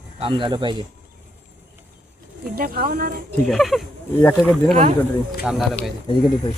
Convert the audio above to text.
काम झालं पाहिजे. किडनॅप हा होणार आहे. ठीक आहे, एका दे ना कोणती तरी. काम झालं पाहिजे. याची किती?